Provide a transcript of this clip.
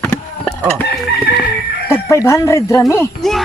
Oh. Tag 500 ra ni.